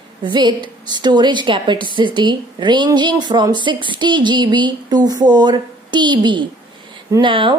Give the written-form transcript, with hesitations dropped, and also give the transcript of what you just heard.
with storage capacity ranging from 60 GB to 4 TB. Now